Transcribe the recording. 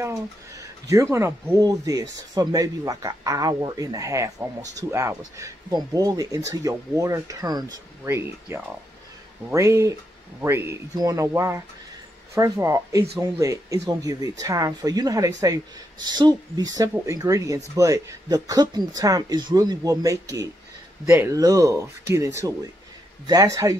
Y'all, you're going to boil this for maybe like an hour and a half, almost 2 hours. You're going to boil it until your water turns red, y'all. Red, red. You want to know why? First of all, it's going to give it time for, you know how they say soup be simple ingredients, but the cooking time is really what make it that love get into it. That's how you